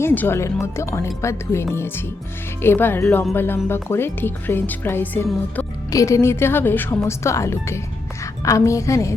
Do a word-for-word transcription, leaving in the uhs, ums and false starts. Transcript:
জলের মধ্যে অনেকবার ধুয়ে নিয়েছি। এবার লম্বা লম্বা করে ঠিক ফ্রেঞ্চ ফ্রাইসের মতো কেটে নিতে হবে সমস্ত আলুকে। আমি এখানে।